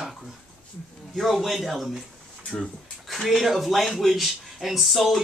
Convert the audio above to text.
Chakra. You're a wind element. True. Creator of language and soul.